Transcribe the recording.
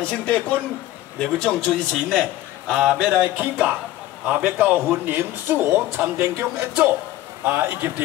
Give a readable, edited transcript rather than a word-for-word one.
圣帝君，列位众尊神呢，要来起驾，要到云林四湖参天宫一祖，以及。